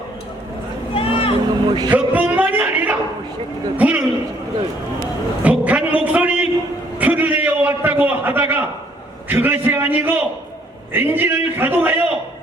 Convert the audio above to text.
그뿐만이 아니라 군은 북한 목소리 표류되어 왔다고 하다가 그것이 아니고 엔진을 가동하여.